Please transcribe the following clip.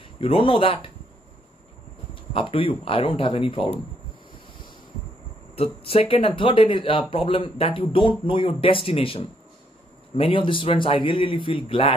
You don't know that. Up to you. I don't have any problem. The second and third problem, that you don't know your destination. Many of the students, I really, really feel glad.